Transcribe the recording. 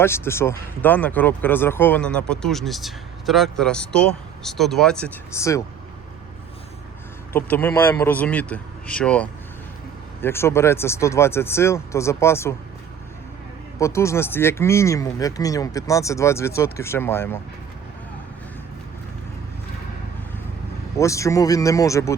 Бачите, що дана коробка розрахована на потужність трактора 100-120 сил. Тобто ми маємо розуміти, що якщо береться 120 сил, то запасу потужності як мінімум 15-20% ще маємо. Ось чому він не може бути.